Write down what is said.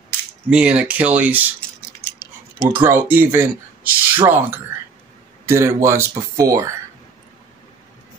Me and Achilles will grow even stronger than it was before.